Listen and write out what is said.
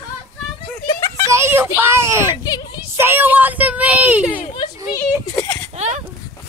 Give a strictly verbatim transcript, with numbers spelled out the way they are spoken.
Say you farted! Say it wasn't me! It was me!